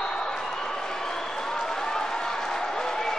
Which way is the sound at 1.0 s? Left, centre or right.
Centre.